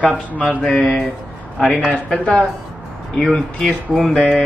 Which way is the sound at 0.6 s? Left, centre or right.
Left.